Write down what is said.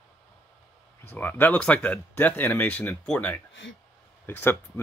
There's a lot. That looks like the death animation in Fortnite. Except